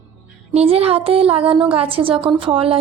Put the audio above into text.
নিজের হাতে লাগানো গাছে যখন ফল